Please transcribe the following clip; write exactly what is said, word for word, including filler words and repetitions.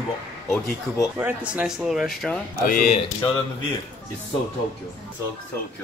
Ogikubo. We're at this nice little restaurant. Oh yeah, show them the view. It's so Tokyo. So Tokyo.